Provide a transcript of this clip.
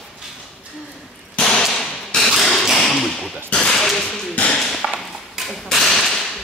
Son muy putas. Oye, sí.